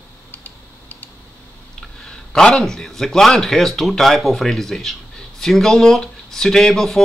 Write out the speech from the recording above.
Currently, the client has two types of realization. Single node, suitable for